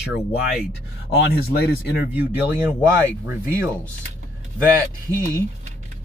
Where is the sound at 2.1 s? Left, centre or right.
Centre.